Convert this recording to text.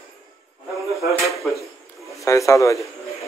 7:30 ବାଜେ।